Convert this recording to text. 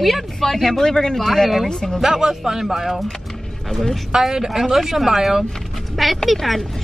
We had fun. I can't believe we're going to do that every single day. That was fun in bio. I wish. I had English and bio. Bio can be fun.